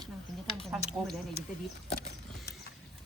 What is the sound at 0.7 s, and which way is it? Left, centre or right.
Speech, centre.